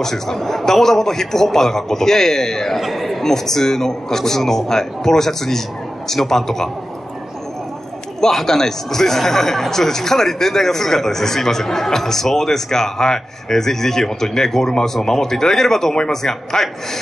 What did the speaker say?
してるんですか？ダボダボのヒップホッパーの格好とか。いやいやいや、もう普通の格好。普通の、はい。ポロシャツにチノパンとか。は履かないです。そうです。そうです。かなり年代が古かったですね。すいません。あ、そうですか。はい。ぜひぜひ本当にね、ゴールマウスを守っていただければと思いますが。はい。